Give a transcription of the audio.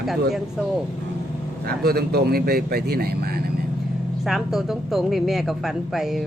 การเสี่ยงโชค สามตัวตรงๆนี่ไปที่ไหนมานะแม่ สามตัวตรงๆนี่แม่ก็ฝันไป